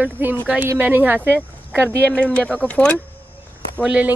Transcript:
Theme का ये मैंने यहाँ से कर दिया मेरे मम्मी पापा को फ़ोन, वो ले लेंगे।